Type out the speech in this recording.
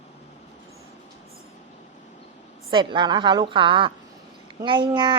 เสร็จแล้วนะคะ ลูกค้า ง่ายๆ